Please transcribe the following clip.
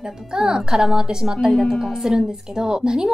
だとか、空回ってしまったりだとかするんですけど、何も